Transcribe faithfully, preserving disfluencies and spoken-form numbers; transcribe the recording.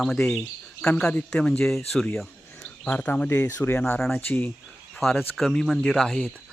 मध्ये कनकादित्य म्हणजे सूर्य. भारतामध्ये सूर्यनारायणाची फारच कमी मंदिरं आहेत.